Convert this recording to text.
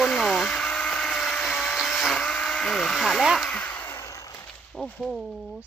นหน่อ เออ ขาดแล้ว โอ้โห